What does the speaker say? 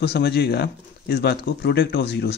तो समझिएगा इस बात को, product of zeros.